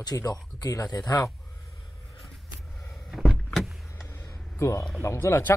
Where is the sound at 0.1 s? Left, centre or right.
Left.